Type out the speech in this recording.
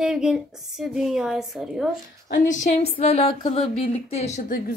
Sevgisi dünyayı sarıyor. Hani Şems'le alakalı birlikte yaşadığı güzel.